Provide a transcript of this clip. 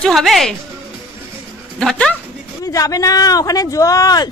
কিছু হবে? ধর তো। তুমি যাবে না, ওখানে জল।